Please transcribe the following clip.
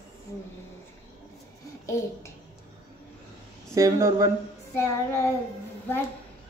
4 8। 7 और 1। 7 और 1।